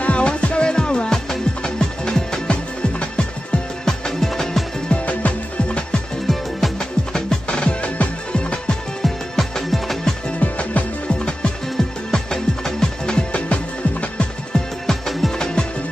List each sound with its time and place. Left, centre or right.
0.0 s music: left
3.8 s music: centre
4.8 s music: left
6.6 s music: centre
7.4 s music: left
9.0 s music: centre
10.4 s music: left
12.1 s music: centre
14.9 s music: centre
15.3 s music: centre